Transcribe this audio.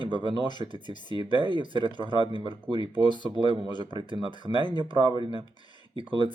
Ніби виношуйте ці всі ідеї, в цей ретроградний Меркурій по-особливо може прийти натхнення правильне, і коли